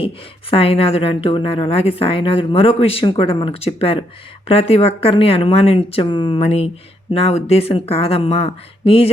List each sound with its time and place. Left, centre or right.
0.5 s a woman's voice: left